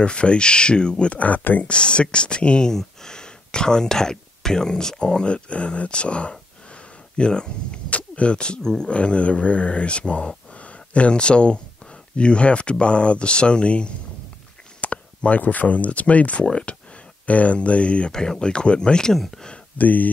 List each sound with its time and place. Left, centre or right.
0.0 s speech: left
1.2 s speech: left
1.7 s speech: left
2.7 s speech: centre; by 16.4 s left
16.4 s speech: left
18.1 s speech: centre
19.8 s speech: left